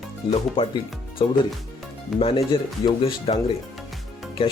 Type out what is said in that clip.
Lahu Patil Chaudhari, manager Yogesh Dangre.